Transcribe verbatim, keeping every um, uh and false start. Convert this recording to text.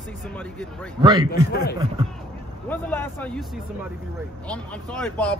See somebody getting raped. Raped. That's right. When's the last time you see somebody be raped? I'm, I'm sorry, Bob.